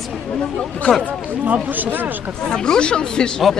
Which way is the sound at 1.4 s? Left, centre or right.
Right.